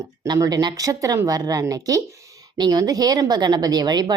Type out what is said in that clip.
நம்மளுடைய நட்சத்திரம் வர்ற அன்னைக்கு நீங்கள் வந்து ஹேரம்ப கணபதியை வழிபாடு.